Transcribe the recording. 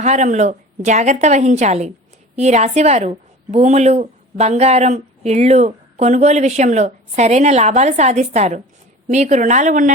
ఆహారంలో జాగ్రత్త వహించాలి. ఈ రాశివారు భూములు, బంగారం, ఇళ్ళు కొనుగోలు విషయంలో సరైన లాభాలు సాధిస్తారు. మీకు రుణాలు ఉన్న